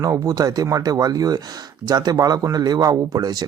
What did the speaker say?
ન ઊભું થાય તે માટે વાલીઓએ જાતે બાળકોને લેવા આવવું પડે છે.